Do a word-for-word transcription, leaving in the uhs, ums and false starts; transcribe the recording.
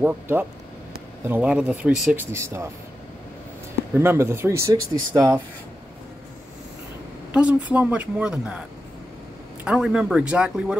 Worked up than a lot of the three sixty stuff. Remember, the three sixty stuff doesn't flow much more than that. I don't remember exactly what it